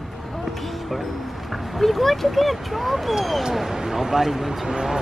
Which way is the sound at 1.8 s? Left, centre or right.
Centre.